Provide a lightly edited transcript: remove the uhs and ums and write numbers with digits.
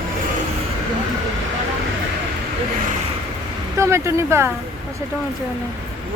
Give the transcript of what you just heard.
Tomato নিবা? আচ্ছা, tomato নেই।